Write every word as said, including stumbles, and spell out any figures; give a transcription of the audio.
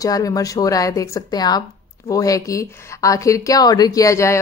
विचार विमर्श हो रहा है, देख सकते हैं आप, वो है कि आखिर क्या ऑर्डर किया जाए।